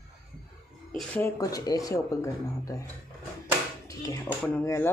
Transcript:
इसे कुछ ऐसे ओपन करना होता है, ठीक है। ओपन हो गया।